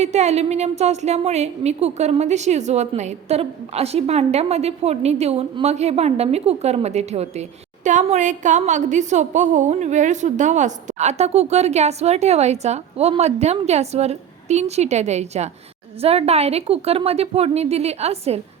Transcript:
इथे ॲल्युमिनियमचा असल्यामुळे मी कुकरमध्ये शिजवत नाही, तर अशी भांड्यामध्ये फोडणी देऊन मग हे भांडं मी कुकरमध्ये ठेवते. त्यामुळे काम अगदी सोपं होऊन वेळसुद्धा वाचतो. आता कुकर गॅसवर ठेवायचा व मध्यम गॅसवर 3 शिट्या द्यायच्या. जर डायरेक्ट कुकरमध्ये फोडणी दिली असेल.